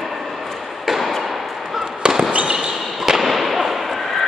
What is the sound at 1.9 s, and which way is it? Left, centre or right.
Fireworks, right.